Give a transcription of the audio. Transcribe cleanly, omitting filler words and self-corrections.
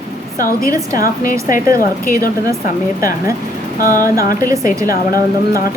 സൗദിയിൽ staff നേഴ്സായിട്ട് work ചെയ്തുകൊണ്ടിരുന്ന സമയത്താണ് നാട്ടിൽ സെറ്റിൽ ആവണമെന്നും നാട്ടിൽ.